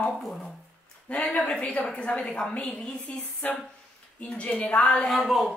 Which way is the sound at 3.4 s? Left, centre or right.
Left.